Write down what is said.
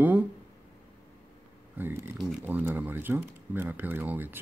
아니, 이건 어느 나라 말이죠? 맨 앞에가 영어겠지.